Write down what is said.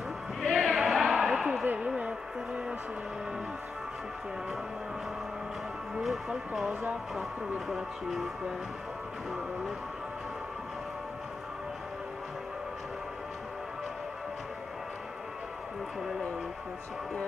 E tu devi mettere, si chiama qualcosa 4,5. Nome. Non c'è l'elenco.